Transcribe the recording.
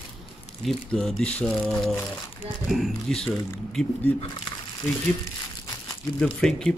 Give the free gift. Give the free gift.